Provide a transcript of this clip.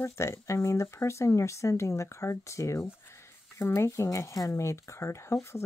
Worth it. I mean, the person you're sending the card to, if you're making a handmade card, hopefully.